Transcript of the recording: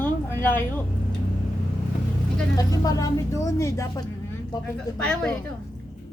Ang layo. Kasi marami doon eh. Dapat papunta dito. Paano mo dito?